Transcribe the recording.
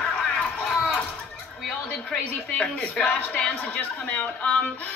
We all did crazy things. Flashdance had just come out.